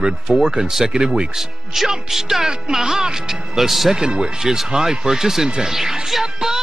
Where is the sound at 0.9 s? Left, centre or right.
Right; by 3.9 s centre.